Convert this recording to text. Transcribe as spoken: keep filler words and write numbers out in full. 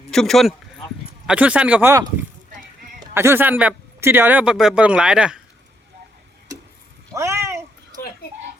ชุมชน เอาชุดสั้นก็พอ เอาชุดสั้นแบบที่เดียวแล้วบ่บ่บ่ต้องหลายนะ เว้ย